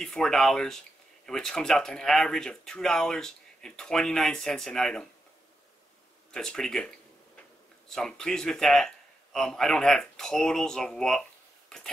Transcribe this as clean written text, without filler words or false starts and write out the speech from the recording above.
$54, which comes out to an average of $2.29 an item. That's pretty good. So I'm pleased with that. I don't have totals of what